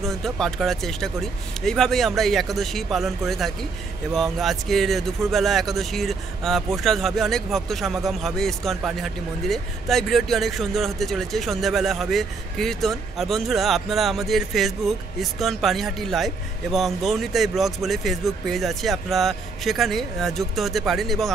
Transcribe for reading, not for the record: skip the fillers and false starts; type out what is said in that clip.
গ্রন্থ পাঠ করার চেষ্টা করি। এইভাবেই আমরা এই একাদশী পালন করে থাকি। এবং আজকের দুপুরবেলা একাদশীর প্রসাদ হবে, অনেক ভক্ত সমাগম হবে ইস্কন পানিহাটি মন্দিরে। তাই ভিডিওটি অনেক সুন্দর হতে চলেছে। সন্ধ্যাবেলা হবে কীর্তন। আর বন্ধুরা, আপনারা আমাদের Facebook ISKCON Panihati live এবং গৌরনিতাই ব্লগস বলে ফেসবুক পেজ আছে, আপনারা সেখানে যুক্ত হতে পারেন এবং।